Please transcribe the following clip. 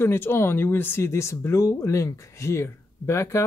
Turn it on, you will see this blue link here, backup.